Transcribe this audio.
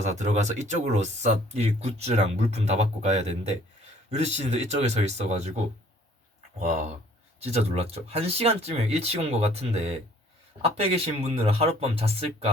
들어가서 이쪽으로 싹 이 굿즈랑 물품 다 받고 가야 되는데 어르신들 이쪽에 서 있어가지고 와, 진짜 놀랐죠. 한 시간쯤이면 일찍 온 것 같은데 앞에 계신 분들은 하룻밤 잤을까?